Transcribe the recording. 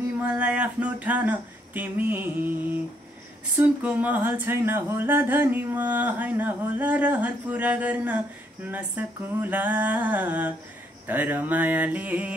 मलाई आफ्नो ठान तिमी। सुनको महल छैन होला, धनी म होइन होला, रहर पुरा गर्न नसकुला, तर मायाले।